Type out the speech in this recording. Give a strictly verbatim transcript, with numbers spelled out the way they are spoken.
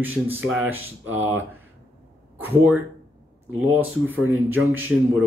Slash uh, court lawsuit for an injunction with a